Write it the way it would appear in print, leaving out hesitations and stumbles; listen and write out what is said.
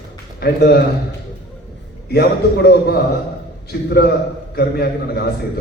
And ಯಾವತ್ತೂ ಕೂಡ ಒಬ್ಬ ಚಿತ್ರಕರ್ಮಿಯಾಗಿ ನನಗೆ ಆಸೆ ಇತ್ತು.